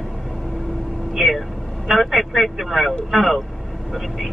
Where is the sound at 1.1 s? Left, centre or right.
Centre.